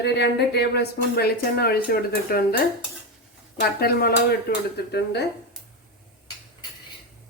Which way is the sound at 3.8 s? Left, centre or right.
Left.